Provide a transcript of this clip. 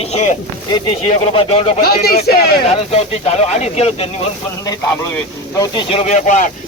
3300, 1 रुपये, 2 रुपये, 3 रुपये, 4 रुपये, झालं 34 झालं. अडीच केलं त्यांनी म्हणून पण नाही थांबलो मी. 3400 रुपये एक वार.